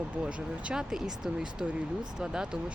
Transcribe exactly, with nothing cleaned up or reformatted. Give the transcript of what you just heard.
Боже, вивчати істинну історію людства, да, тому.